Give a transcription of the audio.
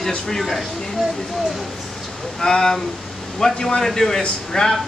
Just for you guys. What you want to do is wrap.